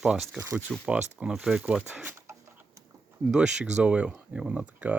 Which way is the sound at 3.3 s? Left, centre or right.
Centre.